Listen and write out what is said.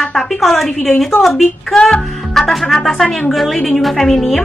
Tapi kalau di video ini tuh lebih ke atasan-atasan yang girly dan juga feminim.